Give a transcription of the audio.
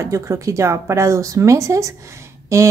Yo creo que ya para 2 meses.